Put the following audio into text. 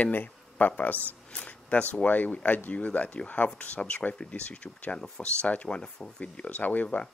Any purpose. That's why we urge you that you have to subscribe to this YouTube channel for such wonderful videos. However,